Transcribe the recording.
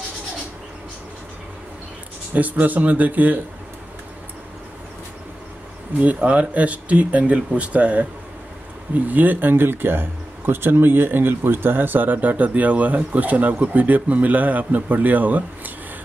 इस प्रश्न में देखिए ये RST angle पूछता है, ये एंगल क्या है। क्वेश्चन में ये एंगल पूछता है, सारा डाटा दिया हुआ है, क्वेश्चन आपको PDF में मिला है, आपने पढ़ लिया होगा।